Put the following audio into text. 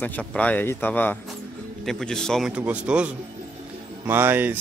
A praia aí, tava tempo de sol muito gostoso, mas.